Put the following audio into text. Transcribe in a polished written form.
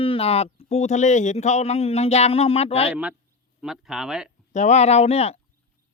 ปูทะเลเห็นเขาเอาหนังยางเนาะมัดไว้ ใช่มัดขาไว้ แต่ว่าเราเนี่ย